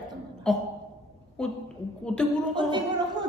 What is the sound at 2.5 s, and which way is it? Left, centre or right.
Speech, centre.